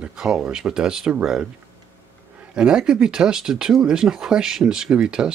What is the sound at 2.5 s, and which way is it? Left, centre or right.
Speech, centre.